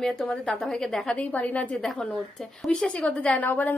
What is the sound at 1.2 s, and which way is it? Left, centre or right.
Speech, left.